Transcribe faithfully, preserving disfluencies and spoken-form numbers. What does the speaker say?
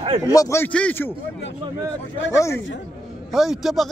وما بغيتيش. هاي هاي انت باغي.